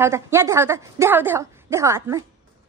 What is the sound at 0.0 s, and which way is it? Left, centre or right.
A woman's voice, centre.